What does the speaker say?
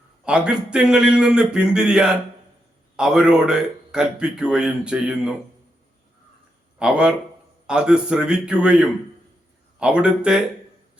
അകൃത്യങ്ങളിൽ നിന്ന് പിന്തിരിയാൻ അവരോട് കൽപ്പിക്കുകയും ചെയ്യുന്നു. അവർ അത് ശ്രവിക്കുകയും അവിടുത്തെ